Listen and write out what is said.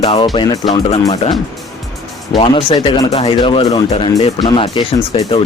డాబా పైన ఇట్లా ఉంటుంది అనమాట. ఓనర్స్ అయితే కనుక హైదరాబాద్లో ఉంటారండి. ఎప్పుడన్నా అకేషన్స్కి అయితే.